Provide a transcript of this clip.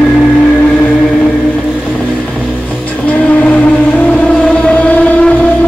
(no speech)